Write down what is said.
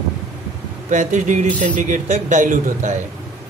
35 degree centigrade तक dilute होता है।